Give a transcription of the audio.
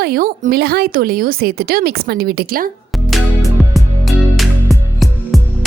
மிளகாய் தூளையும் சேர்த்துட்டு மிக்ஸ் பண்ணி விட்டுக்கலாம்.